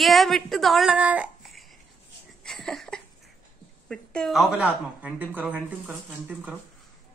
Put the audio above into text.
ये है मिट्टू दौड़ लगा रहा है। मिट्टू आओ पहले हाथ में हैंड टीम करो, हैंड टीम करो, हैंड टीम करो।